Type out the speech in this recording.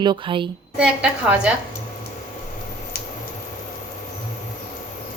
খাই। একটা খাওয়া যাক।